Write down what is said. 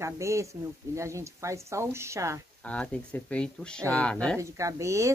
Cabeça, meu filho, a gente faz só o chá. Ah, tem que ser feito o chá, né? Pra dor de cabeça.